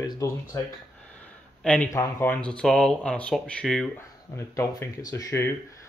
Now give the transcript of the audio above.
It doesn't take any pound coins at all, and I swapped chute, and I don't think it's a chute.